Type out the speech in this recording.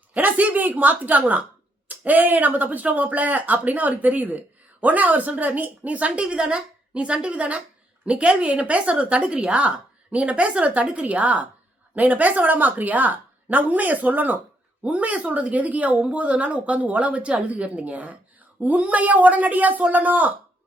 ஏன்னா சிபிஐக்கு மாத்திட்டாங்களாம். ஏய் நம்ம தப்பிச்சிட்டோம் மாப்பிள்ள அப்படின்னு அவருக்கு தெரியுது. உடனே அவர் சொல்றாரு, நீ சன் டிவி தானே, நீ சன் டிவி தானே, நீ கேள்வி என்ன பேசுறத தடுக்கிறியா, நீ என்ன பேசுறத தடுக்கிறியா, நான் என்ன பேச விடாம ஆக்குறியா, நான் உண்மையை சொல்லணும். உண்மையை சொல்றதுக்கு எதுக்குயா 9 நாள் உட்காந்து ஒல வச்சு அழுதுகிட்டு இருந்தீங்க? உண்மையை உடனடியா சொல்லணும்.